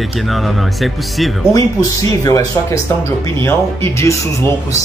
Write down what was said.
Aqui, não, não, não, isso é impossível. O impossível é só questão de opinião e disso os loucos.